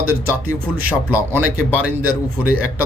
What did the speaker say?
আমাদের জাতীয় ফুল শাপলা। অনেকে বারিন্দার উপরে একটা।